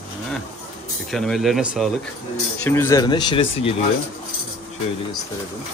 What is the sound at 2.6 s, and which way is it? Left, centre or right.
Speech, centre.